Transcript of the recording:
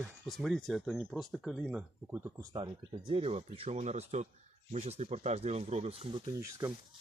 Посмотрите, это не просто калина, какой-то кустарник, это дерево, причем она растет. Мы сейчас репортаж делаем в Роговском ботаническом.